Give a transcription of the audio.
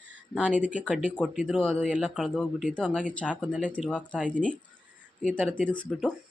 ನಾನು ಇದಕ್ಕೆ ಕಡ್ಡಿ ಕೊಟ್ಟಿದ್ದರು, ಅದು ಎಲ್ಲ ಕಳೆದೋಗ್ಬಿಟ್ಟಿತ್ತು. ಹಂಗಾಗಿ ಚಾಕುನಲ್ಲೇ ತಿರುವಾಕ್ತಾಯಿದ್ದೀನಿ. ಈ ಥರ ತಿರುಗಿಸ್ಬಿಟ್ಟು.